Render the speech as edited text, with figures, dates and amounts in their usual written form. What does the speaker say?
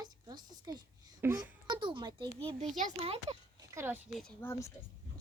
Просто скажіть. Ну, подумайте, якби я, знаєте, коротше, дивіться, вам скажу.